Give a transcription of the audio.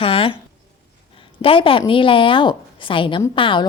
ได้แบบนี้แล้วใส่น้ำเปล่า